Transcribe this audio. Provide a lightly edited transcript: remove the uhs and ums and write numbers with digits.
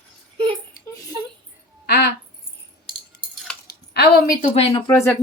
આ આવો મિતુભાઈ નો પ્રોજેક્ટ.